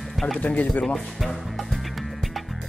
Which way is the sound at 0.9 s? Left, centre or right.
Centre.